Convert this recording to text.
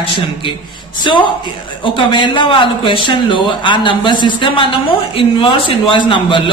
కి. సో ఒకవేళ వాళ్ళు క్వశ్చన్ లో ఆ నంబర్స్ ఇస్తే మనము inverse invoice number లో.